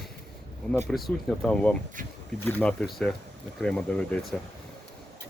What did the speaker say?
Вона присутня, там вам під'єднати все окремо доведеться.